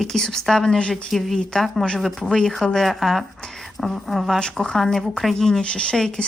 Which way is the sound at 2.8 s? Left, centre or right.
Centre.